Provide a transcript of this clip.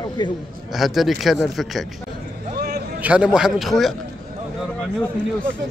هذا اللي كان الفكاك. شحال محمد خويا؟ 468.